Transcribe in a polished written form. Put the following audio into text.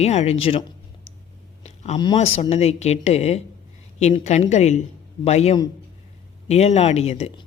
அழிஞ்சிடும். அம்மா சொன்னதை கேட்டு என் கண்களில் பயம் நிழலாடியது.